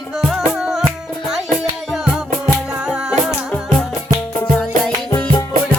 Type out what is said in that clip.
গো আইয়া অবলা, জ্বালাইলি।